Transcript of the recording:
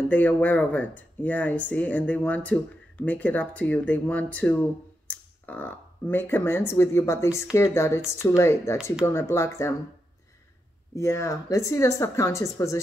They're aware of it. Yeah, you see, and they want to make it up to you. They want to make amends with you, but they're scared that it's too late, that you're going to block them. Yeah, let's see the subconscious position.